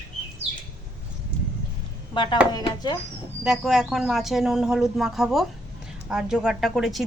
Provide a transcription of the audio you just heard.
বাটা হয়ে গেছে। দেখো এখন মাছে নুন হলুদ মাখাবো। আর জোগাড়টা করেছি।